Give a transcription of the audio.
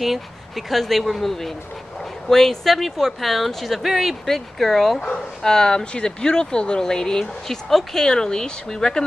Because they were moving. Weighing 74 pounds, she's a very big girl. She's a beautiful little lady. She's okay on a leash. We recommend.